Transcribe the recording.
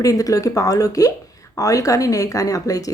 ఇప్పుడు ఇందులోకి పావులోకి ఆయిల్ కానీ నెయ్యి కానీ అప్లై.